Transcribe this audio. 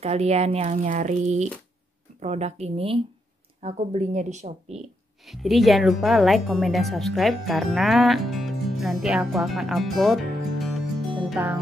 Kalian yang nyari produk ini, aku belinya di Shopee. Jadi jangan lupa like, comment, dan subscribe karena nanti aku akan upload tentang